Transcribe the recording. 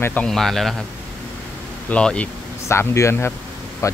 ไม่ต้องมาแล้วนะครับ รออีก 3 เดือนครับ